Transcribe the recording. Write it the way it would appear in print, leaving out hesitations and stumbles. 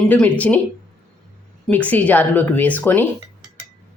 ఎండుమిర్చిని మిక్సీ జారులోకి వేసుకొని.